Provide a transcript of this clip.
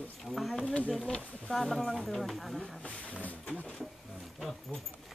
Ahai me de ka lang lang de wa ala.